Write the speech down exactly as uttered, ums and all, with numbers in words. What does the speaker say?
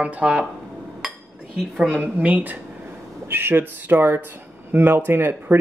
On top, the heat from the meat should start melting it pretty.